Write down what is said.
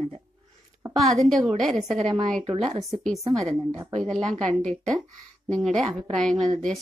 അപ്പോൾ അതിന്റെ കൂടെ രസകരമായിട്ടുള്ള റെസിപ്പീസും വരുന്നുണ്ട്. അപ്പോൾ ഇതെല്ലാം കണ്ടിട്ട് നിങ്ങളുടെ അഭിപ്രായങ്ങൾ നിർദ്ദേശ.